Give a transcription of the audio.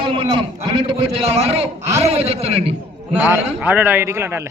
మండలం, అనంతపూర్ జిల్లా వారు ఆరవ జతనండి. ఆడ ఎన్నికలు ఉండాలి.